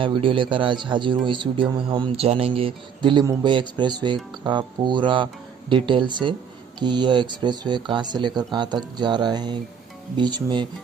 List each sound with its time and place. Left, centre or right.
0.0 s a man's voice: right